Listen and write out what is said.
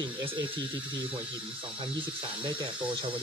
หญิง SAT TPT หัวหิน 2023 ได้แก่ โปรชว